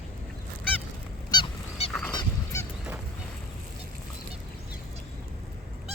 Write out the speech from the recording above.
(no speech)